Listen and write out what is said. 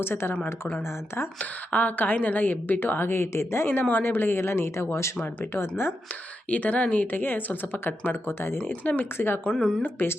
ದೋಸೆ ಥರ ಮಾಡ್ಕೊಳ್ಳೋಣ ಅಂತ ಆ ಕಾಯಿನೆಲ್ಲ ಎಬ್ಬಿಟ್ಟು ಹಾಗೆ ಇಟ್ಟಿದ್ದೆ. ಇನ್ನು ಮಾರನೇ ಬೆಳಗ್ಗೆಲ್ಲ ನೀಟಾಗಿ ವಾಶ್ ಮಾಡಿಬಿಟ್ಟು ಅದನ್ನ ಈ ಥರ ನೀಟಾಗಿ ಸ್ವಲ್ಪ ಸ್ವಲ್ಪ ಕಟ್ ಮಾಡ್ಕೋತಾ ಇದ್ದೀನಿ. ಇದನ್ನ ಮಿಕ್ಸಿಗೆ ಹಾಕ್ಕೊಂಡು ನುಣ್ಣಗೆ ಪೇಸ್ಟ್.